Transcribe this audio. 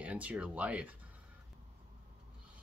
Into your life.